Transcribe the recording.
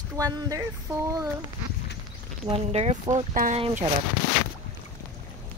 Wonderful. Wonderful time. Charot.